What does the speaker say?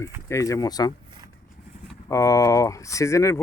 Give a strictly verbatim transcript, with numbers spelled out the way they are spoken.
এই যে মোচা সিজনের।